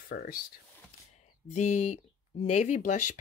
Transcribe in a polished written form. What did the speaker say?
First, the Navy Blush.